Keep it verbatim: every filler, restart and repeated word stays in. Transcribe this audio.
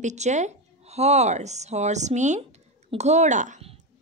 Picture horse. Horse mean ghoda.